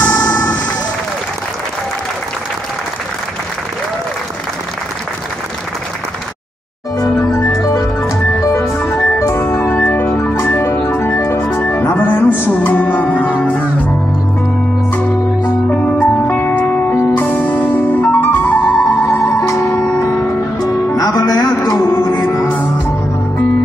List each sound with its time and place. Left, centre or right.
0.0 s emergency vehicle: centre
7.3 s music: left
9.8 s organ: left
11.5 s music: left
20.1 s music: left
20.6 s music: left